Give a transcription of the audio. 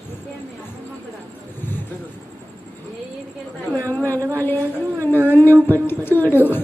మా అమ్మ ఎలాగో లేదు, మా నాన్న పట్టించుకోడు.